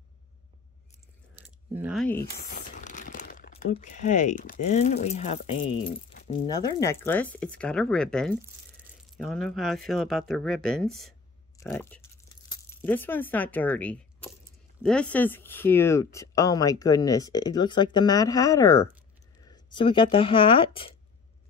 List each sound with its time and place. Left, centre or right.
1.3 s a sound: centre
2.1 s crumpling: left
3.7 s speech: left